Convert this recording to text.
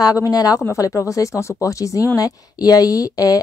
Água mineral, como eu falei pra vocês, que é um suportezinho, né? E aí é